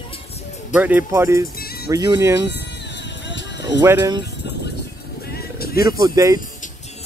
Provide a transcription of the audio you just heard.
Birthday parties, reunions, weddings, beautiful dates.